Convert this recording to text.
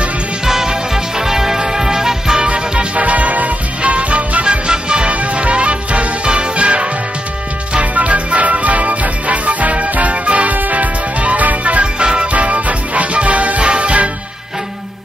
(no speech)